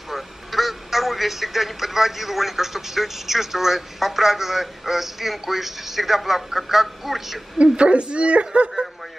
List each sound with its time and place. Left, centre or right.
0.1 s a man's voice: centre
7.6 s speech: right